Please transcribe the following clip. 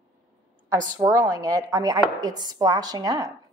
I'm swirling it. I mean, it's splashing up.